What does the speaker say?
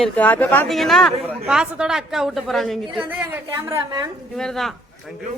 இருக்கா? இப்ப பாத்தீங்கன்னா பாசத்தோட அக்கா ஊட்ட போறாங்க இங்கிட்டு. வந்து எங்க கேமராமேன். இவர்தான்.